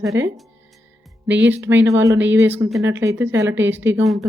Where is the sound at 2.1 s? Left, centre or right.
Right.